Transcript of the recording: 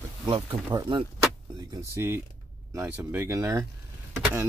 The glove compartment, as you can see, nice and big in there. And